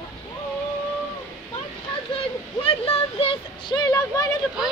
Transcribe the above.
Oh, my cousin would love this. She loved My Little Pony.